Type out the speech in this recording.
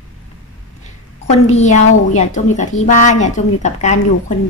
คนเดียว อย่าจมอยู่กับที่บ้าน อย่าจมอยู่กับการอยู่คน